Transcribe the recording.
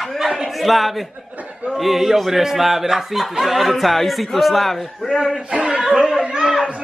Sliving. Yeah, he over there sliving. I see it the other time. You see them sliving. We out here chilling, cuz, you know what I'm